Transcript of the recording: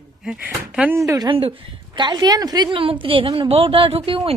ઠંડુ ઠંડુ. કાલથી હે ને ફ્રીજમાં મૂકતી જાય, તમને બહુ ટાઢું પીવું હોય.